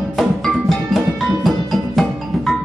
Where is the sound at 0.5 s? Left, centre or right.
Centre.